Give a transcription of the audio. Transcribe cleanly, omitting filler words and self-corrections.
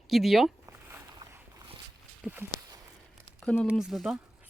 Gidiyor. Bakın kanalımızda da.